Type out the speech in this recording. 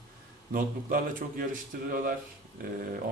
Notebook'larla çok yarıştırıyorlar.